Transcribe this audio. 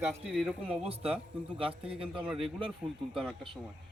গাছটির এরকম অবস্থা, কিন্তু গাছ থেকে কিন্তু আমরা রেগুলার ফুল তুলতাম একটা সময়।